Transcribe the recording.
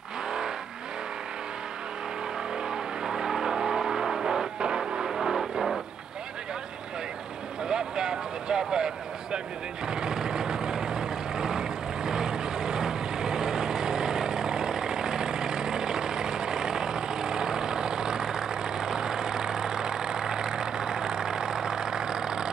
Finding clean, and up down to the top end.